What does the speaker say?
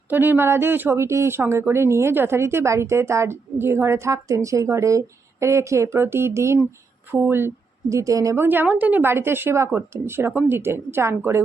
তো নির্মলাদি ওই ছবিটি সঙ্গে করে নিয়ে যথারীতি বাড়িতে তার যে ঘরে থাকতেন সেই ঘরে রেখে প্রতিদিন ফুল দিতেন এবং যেমন তিনি বাড়িতে সেবা করতেন সেরকম দিতেন, চান করে।